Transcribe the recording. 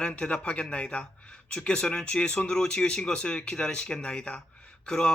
대답하겠나이다. 주께서는 주의 손으로 지으신 것을 기다리시겠나이다.